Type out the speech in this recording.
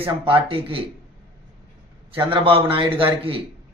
పార్టీకి, చంద్రబాబు నాయుడు గారికి.